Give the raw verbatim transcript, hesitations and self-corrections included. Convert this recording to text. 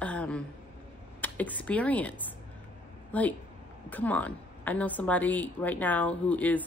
um, experience. Like, come on. I know somebody right now who is